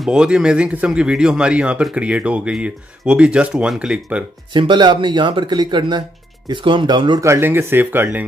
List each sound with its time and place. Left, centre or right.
0.0 s speech: centre
4.6 s speech: right
6.5 s speech: right
7.2 s speech: right